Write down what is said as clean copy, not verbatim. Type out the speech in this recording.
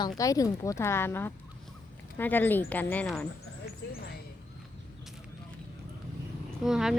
2ใกล้ถึงโพธารามแล้วครับ น่าจะหลีกกันแน่นอน นู่นครับ